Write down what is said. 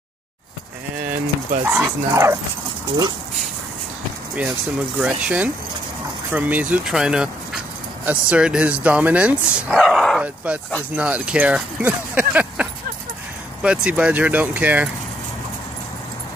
And Butts is not. Whoop. We have some aggression from Mizu trying to assert his dominance, but Butts does not care. Butsy Badger don't care.